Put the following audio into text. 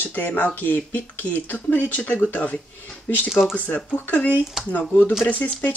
Нашите малки питки и тутманичета готови. Вижте колко са пухкави, много добре са изпечени.